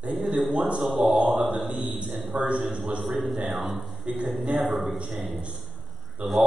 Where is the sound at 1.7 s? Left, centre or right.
Right.